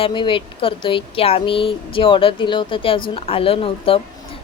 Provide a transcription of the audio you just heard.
आम्ही वेट करतोय की आम्ही जे ऑर्डर दिलं होतं ते अजून आलं नव्हतं.